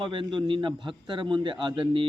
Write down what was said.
ನಿನ್ನ ಭಕ್ತರ ಮುಂದೆ ಅದನ್ನೇ.